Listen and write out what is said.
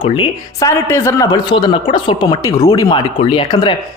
ಸ್ಯಾನಿಟೈಸರ್ನ ಬಳಸೋದನ್ನ ಕೂಡ ಸ್ವಲ್ಪ ಮಟ್ಟಿಗೆ ರೂಢಿ ಮಾಡಿಕೊಳ್ಳಿ. ಯಾಕಂದ್ರೆ